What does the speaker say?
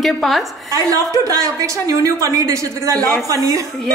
के पास। I love to try, Apeksha, new new paneer dishes because I love paneer.